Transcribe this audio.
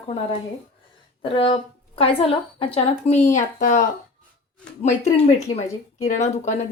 होणार आहे. तर काय झालं, अचानक मी आता मैत्रीण भेटली माझी किराणा दुकानात.